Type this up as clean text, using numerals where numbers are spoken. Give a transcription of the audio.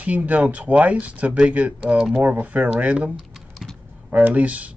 Team down twice to make it more of a fair random, or at least